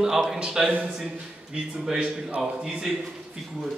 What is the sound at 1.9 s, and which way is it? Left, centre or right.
Speech, right.